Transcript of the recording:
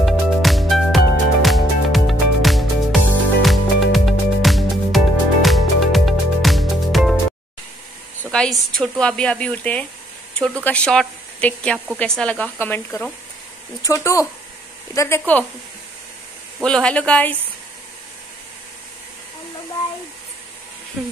So guys, छोटू अभी अभी उठे। छोटू का शॉट देख के आपको कैसा लगा कमेंट करो। छोटू इधर देखो, बोलो hello guys. Hello guys.